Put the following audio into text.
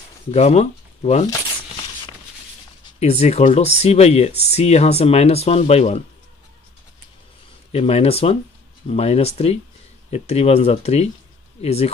Gamma 1 is equal to c by a, c यहाँ से -1 by 1, ये -1 -3, ये 3 1 3 is.